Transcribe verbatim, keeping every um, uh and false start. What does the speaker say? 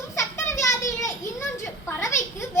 சக்கரை வியாதி இல்லை. இன்னொன்று, பறவைக்கு.